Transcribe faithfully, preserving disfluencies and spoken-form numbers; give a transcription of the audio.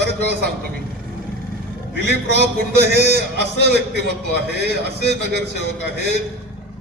बऱ्याच वेळा सांगतो मी, दिलीपराव पुंड हे असं व्यक्तिमत्व आहे, असे नगरसेवक आहेत.